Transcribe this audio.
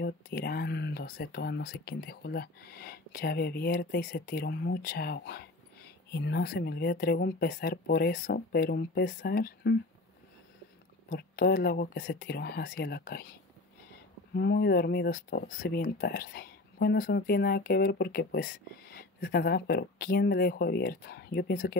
Tirándose toda, no sé quién dejó la llave abierta y se tiró mucha agua. Y no se me olvida, traigo un pesar por eso, pero un pesar por todo el agua que se tiró hacia la calle. Muy dormidos todos, bien tarde. Bueno, eso no tiene nada que ver porque pues descansamos, pero ¿quién me la dejó abierto? Yo pienso que